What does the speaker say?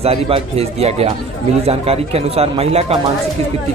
हजारीबाग भेज दिया गया। मिली जानकारी के अनुसार महिला का मानसिक स्थिति।